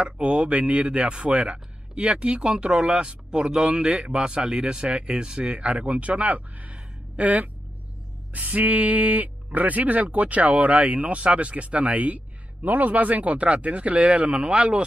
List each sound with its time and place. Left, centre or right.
0.0 s speech: right